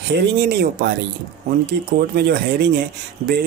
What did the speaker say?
Hearing ही नहीं हो पा रही। उनकी कोर्ट में जो हेयरिंग है।